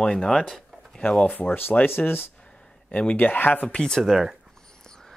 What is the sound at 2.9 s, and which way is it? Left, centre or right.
Speech, left.